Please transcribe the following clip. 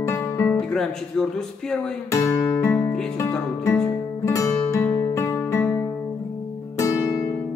Играем четвертую с первой, третью, вторую, третью.